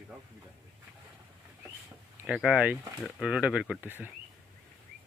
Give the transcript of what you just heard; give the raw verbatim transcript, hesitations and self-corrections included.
কাকাই রোডে বের করতেছে।